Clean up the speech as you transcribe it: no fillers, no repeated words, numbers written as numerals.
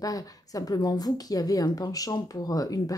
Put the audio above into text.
Pas simplement vous qui avez un penchant pour une